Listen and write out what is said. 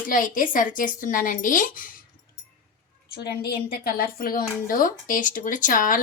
అయితే సర్వ్ చేస్తున్నానండి. చూడండి ఎంత కలర్ఫుల్గా ఉందో, టేస్ట్ కూడా చాలా.